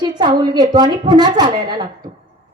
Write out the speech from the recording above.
चाहूल घेतो आणि पुन्हा चालायला लागतो.